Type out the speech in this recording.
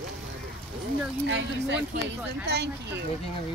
No, you know, the one kid like, thank you.